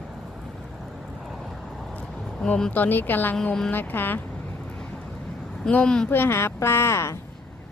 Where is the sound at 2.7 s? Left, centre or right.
Left.